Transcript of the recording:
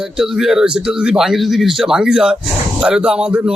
একটা যদি আর সেটা যদি ভাঙে, যদি ব্রিজটা ভাঙি যায়, তাহলে তো আমাদের।